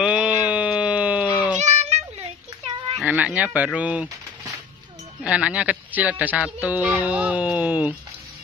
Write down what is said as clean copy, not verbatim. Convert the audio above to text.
Oh. Enaknya baru. Enaknya kecil ada satu.